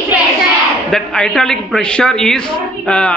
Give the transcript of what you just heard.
That hydraulic pressure is